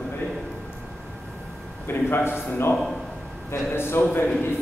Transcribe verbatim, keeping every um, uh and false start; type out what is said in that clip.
Be, but in practice they're not. They're, they're so very different.